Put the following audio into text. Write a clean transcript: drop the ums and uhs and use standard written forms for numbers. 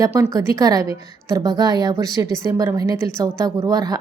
उद्यापन कधी करावे? तर बघा, यावर्षी डिसेंबर महिन्यातील चौथा गुरुवार हा.